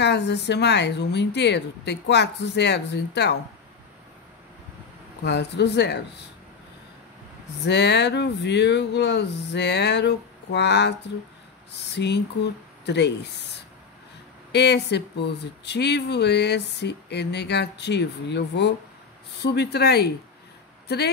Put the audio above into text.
Casas decimais, um inteiro. Tem 4 zeros, então. 4 zeros. 0,0453. Esse é positivo, esse é negativo. E eu vou subtrair.